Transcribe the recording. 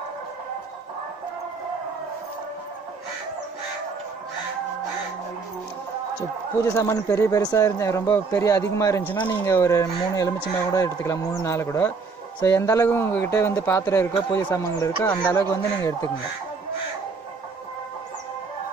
So பூஜை சாமான் பெரிய பெருசாக இருந்துச்சு, ரொம்ப பெரிய அதிகமாக இருந்துச்சுன்னா நீங்கள் ஒரு 3 எலுமிச்சம்பழம் கூட எடுத்துக்கலாம், 3-4 கூட. ஸோ எந்த அளவுக்கு உங்கள்கிட்ட வந்து பாத்திரம் இருக்கோ, பூஜை சாமான்கள் இருக்கோ, அந்த அளவுக்கு வந்து நீங்கள் எடுத்துக்கோங்க.